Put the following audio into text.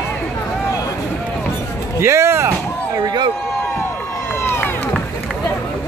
Yeah! There we go.